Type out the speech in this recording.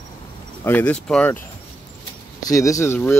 Okay, this part, see, this is